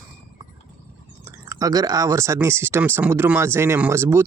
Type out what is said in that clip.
અગર આ વરસાદની સિસ્ટમ સમુદ્રમાં જઈને મજબૂત.